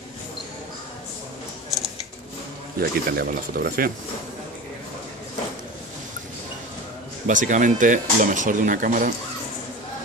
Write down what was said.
Y aquí tendríamos la fotografía. Básicamente, lo mejor de una cámara.